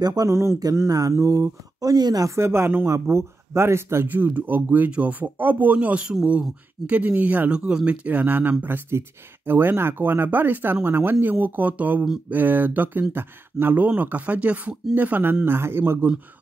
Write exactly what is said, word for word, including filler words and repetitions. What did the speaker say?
Bịakwanụnụ nke nna anụ onye na-afụ ebe anụnwa bụ Barrister Jude Oguejiofor. Ọ bụ onye Ọsụmohu nke dị n'Ihiala Local Government Area na Anambra Steeti. E wee na-akọwa na barrister anụnwa na nwanne ya nwoke ọtọ bụ ee dọkịnta n'ala ụlọ ka fajefu nnefa na nna ha ịmagonu.